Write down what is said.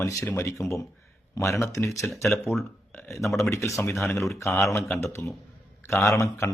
മനുഷ്യർ മരിക്കുമ്പം മരണത്തിന് ചിലപ്പോൾ നമ്മുടെ മെഡിക്കൽ സംവിധാനങ്ങൾ ഒരു കാരണം കണ്ടെത്തുന്നു. കാരണം.